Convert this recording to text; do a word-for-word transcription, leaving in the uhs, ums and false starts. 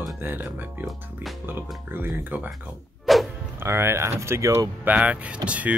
Then I might be able to leave a little bit earlier and go back home. All right, I have to go back to